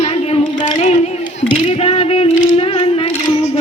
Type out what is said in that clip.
ನಗೆ ಮುಗಳೇ, ಬಿರಿದಾವೆ ನಿನ್ನ ನಗೆ.